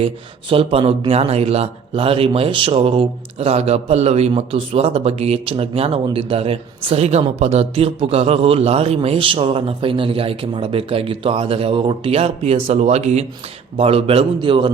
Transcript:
ಸ್ವಲ್ಪನೂ ಜ್ಞಾನ ಇಲ್ಲ. ಲಾರಿ ಮಹೇಶ್ ರವರು ರಾಗ, ಪಲ್ಲವಿ ಮತ್ತು ಸ್ವರದ ಬಗ್ಗೆ ಹೆಚ್ಚಿನ ಜ್ಞಾನ ಹೊಂದಿದ್ದಾರೆ. ಸರಿಗಮಪದ ತೀರ್ಪುಗಾರರು ಲಾರಿ ಮಹೇಶ್ ರವರನ್ನು ಫೈನಲ್ಗೆ ಆಯ್ಕೆ ಮಾಡಬೇಕಾಗಿತ್ತು. ಆದರೆ ಅವರು TRPಯ ಸಲುವಾಗಿ ಬಾಳು ಬೆಳಗುಂದಿಯವರನ್ನು.